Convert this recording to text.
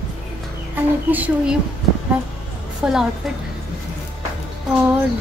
And let me show you my full outfit. और।